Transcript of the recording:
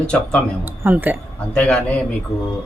చెప్తాం మేము. అంతే. అంతేగాని మీకు.